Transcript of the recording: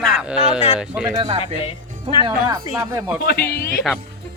ลาบ เออ ไม่ได้ลาบเป็ดทุกแนวลาบลาบได้หมด นะครับ